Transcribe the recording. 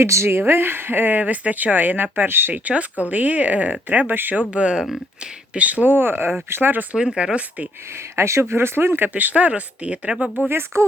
Підживи вистачає на перший час, коли треба, щоб пішла рослинка рости. А щоб рослинка пішла рости, треба обов'язково.